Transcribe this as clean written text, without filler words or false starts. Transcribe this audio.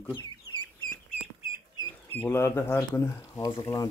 Bularni har kuni oziqlantirib.